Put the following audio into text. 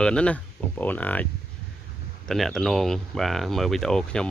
ណាបងប្អូនអាចតំណាក់តំណងបាទមើលវីដេអូខ្ញុំ។